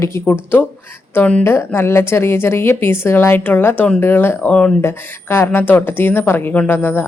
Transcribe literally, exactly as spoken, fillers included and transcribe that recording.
അടുക്കി കൊടുത്തു. തൊണ്ട് നല്ല ചെറിയ ചെറിയ പീസുകളായിട്ടുള്ള തൊണ്ടുകൾ ഉണ്ട്, കാരണം തോട്ടത്തിൽ നിന്ന് പറക്കി കൊണ്ടുവന്നത്.